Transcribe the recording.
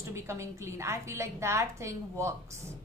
To becoming clean. I feel like that thing works.